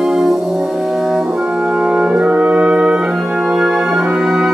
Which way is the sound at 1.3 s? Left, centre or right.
Centre.